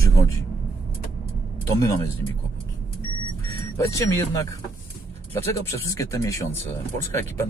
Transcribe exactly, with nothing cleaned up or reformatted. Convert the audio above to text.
Przychodzi. To my mamy z nimi kłopot. Powiedzcie mi jednak, dlaczego przez wszystkie te miesiące polska ekipa